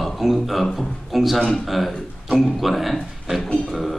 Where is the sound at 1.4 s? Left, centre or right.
Centre.